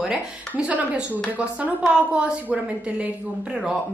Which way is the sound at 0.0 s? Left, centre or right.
Centre.